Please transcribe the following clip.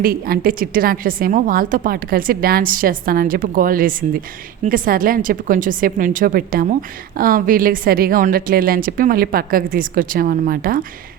అంటే చిట్టి రాక్షసి ఏమో వాళ్ళతో పాటు కలిసి డ్యాన్స్ చేస్తానని చెప్పి గోల్ చేసింది. ఇంకా సర్లే అని చెప్పి కొంచెం సేపు నుంచో పెట్టాము. వీళ్ళకి సరిగా ఉండట్లేదు అని చెప్పి మళ్ళీ పక్కకు తీసుకొచ్చామన్నమాట.